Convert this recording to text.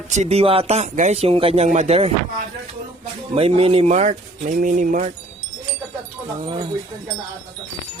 Si Diwata, guys, yung kanyang mother. May mini mart, may mini mart. Boyfriend ka na ata sa Facebook.